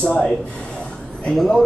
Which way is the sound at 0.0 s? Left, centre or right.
Left.